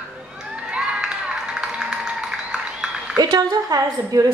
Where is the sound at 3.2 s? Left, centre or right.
Right.